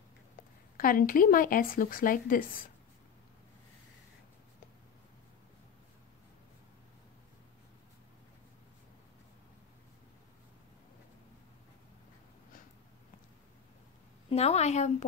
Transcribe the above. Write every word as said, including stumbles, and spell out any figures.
Currently my S looks like this. Now I have